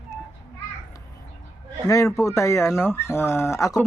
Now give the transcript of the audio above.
Ngayon po tayo, ano, ako.